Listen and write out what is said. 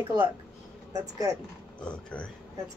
Take a look. That's good. Okay. That's